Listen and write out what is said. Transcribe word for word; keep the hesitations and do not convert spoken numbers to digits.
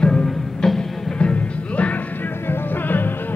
Last year this time.